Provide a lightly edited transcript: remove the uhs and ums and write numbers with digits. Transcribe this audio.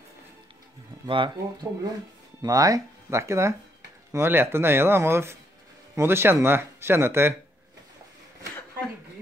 Hva er Og tomrom. Nei, det er ikke det. Du må lete nøye, da. Må du kjenne etter. Herregud.